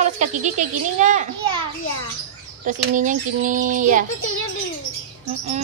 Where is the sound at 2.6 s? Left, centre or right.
Right.